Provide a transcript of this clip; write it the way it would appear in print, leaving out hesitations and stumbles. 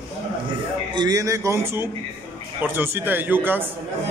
Y viene con su porcioncita de yucas.